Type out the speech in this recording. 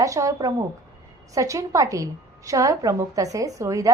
शहर प्रमुख सचिन पाटील, शहर प्रमुख तसेच रोहिदास.